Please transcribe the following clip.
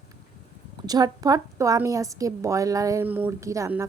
ঝটফট। তো আমি আজকে ব্রয়লারের মুরগি রান্না।